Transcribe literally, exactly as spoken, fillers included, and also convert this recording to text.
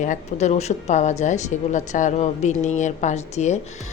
এক পদের ওষুধ পাওয়া যায়, সেগুলো চারো বিল্ডিংয়ের পাশ দিয়ে।